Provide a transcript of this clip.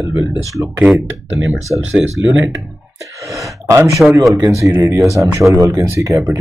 Will dislocate. The name itself says lunate. I'm sure you all can see radius. I'm sure you all can see capitate.